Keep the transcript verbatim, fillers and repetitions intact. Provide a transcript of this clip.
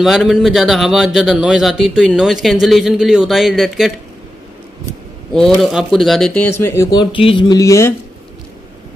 Environment में ज़्यादा हवा, ज़्यादा नॉइज़ आती है, तो ये नॉइज़ कैंसिलेशन के लिए होता है ये डेड कैट। और आपको दिखा देते हैं, इसमें एक और चीज़ मिली है।